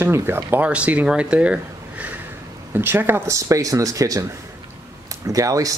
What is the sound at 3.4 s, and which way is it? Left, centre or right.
Speech, right.